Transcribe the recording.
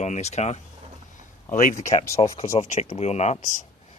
On this car. I leave the caps off because I've checked the wheel nuts.